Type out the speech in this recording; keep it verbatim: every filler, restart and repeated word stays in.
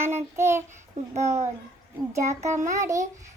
ನಾನಂತೆ ಬ ಜಳಕ ಮಾಡಿ.